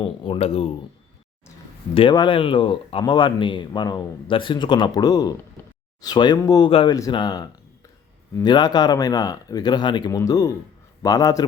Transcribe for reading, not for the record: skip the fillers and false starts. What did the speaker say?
ఉండదు. దేవాలయంలో అమ్మవారిని మనం దర్శించుకున్నప్పుడు స్వయంభూగా వెలిసిన నిరాకారమైన విగ్రహానికి ముందు బాలాత్రి.